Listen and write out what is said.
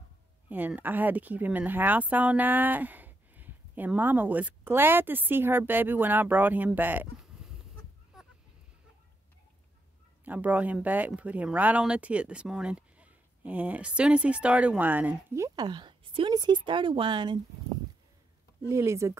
And I had to keep him in the house all night. And Mama was glad to see her baby when I brought him back. I brought him back and put him right on the tit this morning. And as soon as he started whining, yeah, as soon as he started whining, Lily's a